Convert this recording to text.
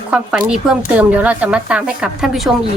ความฝันดีเพิ่มเติมเดี๋ยวเราจะมาตามให้กับท่านผู้ชมอีก